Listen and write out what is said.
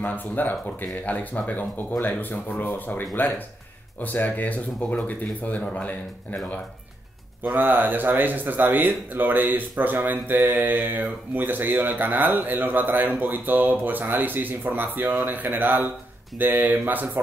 Sundara, porque Alex me ha pegado un poco la ilusión por los auriculares. O sea que eso es un poco lo que utilizo de normal en el hogar. Pues nada, ya sabéis, este es David, lo veréis próximamente muy de seguido en el canal. Él nos va a traer un poquito, pues, análisis, información en general de más el